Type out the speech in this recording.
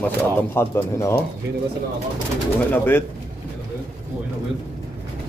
ما شاء الله محضن هنا اهو. هنا مثلا على الأرض. وهنا بيض. هنا بيض وهنا بيض.